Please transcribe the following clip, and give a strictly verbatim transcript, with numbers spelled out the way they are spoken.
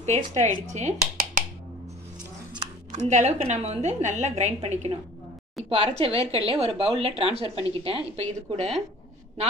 Paste ஆகிடுச்சு. இந்த அளவுக்கு நம்ம வந்து நல்லா கிரைண்ட் பண்ணிக்கணும். இப்போ அரைச்ச வேர்க்கடலையை ஒரு பவுலில் ட்ரான்ஸ்ஃபர் பண்ணிக்கிட்டேன். இப்போ இது கூட.